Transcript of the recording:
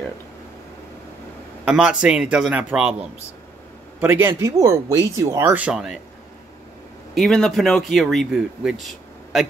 I'm not saying it doesn't have problems. But again, people were way too harsh on it. Even the Pinocchio reboot, which,